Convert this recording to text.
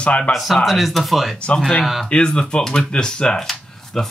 Side by side. Something is the foot. Something is the foot with this set. The